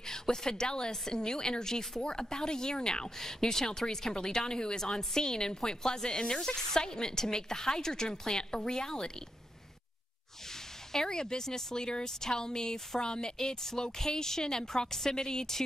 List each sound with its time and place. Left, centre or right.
0.0 s a woman's voice: centre
10.9 s a woman's voice: left